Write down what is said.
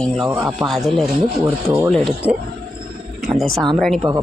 அப்போ அதிலிருந்து ஒரு தோல் எடுத்து அந்த சாம்பிராணி புகை.